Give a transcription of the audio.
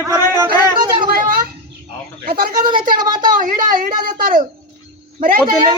ఎందుకు వచ్చాడు భయమా? సరికథ తెచ్చాడు మొత్తం ఈడా ఈడా తెస్తారు. మరి ఏం చేయాలి?